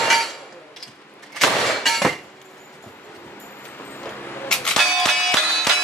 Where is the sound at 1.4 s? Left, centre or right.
Centre.